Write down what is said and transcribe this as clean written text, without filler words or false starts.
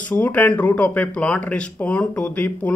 Shoot and root of a plant respond to the pull.